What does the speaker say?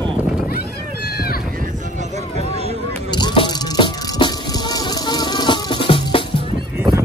Viene Salvador Carrillo, número 4.